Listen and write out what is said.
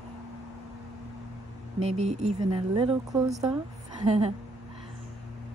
Maybe even a little closed off.